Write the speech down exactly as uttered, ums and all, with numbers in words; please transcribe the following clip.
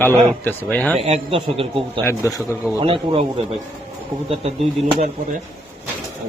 কালো হয়ে উঠতেছে ভাই। হ্যাঁ, এক দশকের কবুতর, এক দশকের কবুতর, অনেক উড়া উড়ে ভাই। কবুতরটা দুই দিন উড়ার পরে।